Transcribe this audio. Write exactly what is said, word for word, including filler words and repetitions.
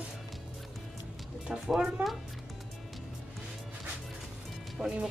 De esta forma. Ponemos.